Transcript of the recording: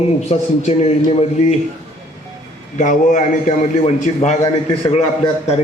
उपसा सिंचन योजनेमधली गावं आणि त्यामधली वंचित भाग आणि ते सगळं आपल्या.